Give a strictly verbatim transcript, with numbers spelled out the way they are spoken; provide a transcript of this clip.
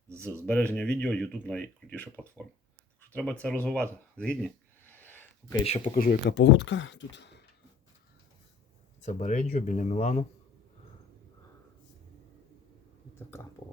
З збереження відео YouTube найкрутіша платформа. Так що треба це розвивати. Згідні? Окей, ще покажу, яка погодка тут. Це Бареджо біля Мілану. Така погодка.